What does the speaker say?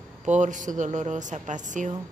Por su dolorosa pasión.